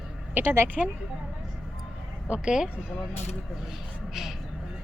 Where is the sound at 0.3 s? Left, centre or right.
Right.